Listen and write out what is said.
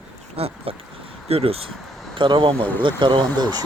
Heh, bak görüyorsun. Karavan var burada. Karavanda yaşıyor.